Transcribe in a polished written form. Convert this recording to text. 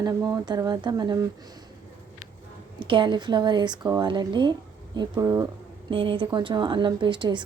తర్వాత మనం క్యాలీఫ్లవర్ వేసుకోవాలండి. ఇప్పుడు నేనైతే కొంచెం అల్లం పేస్ట్.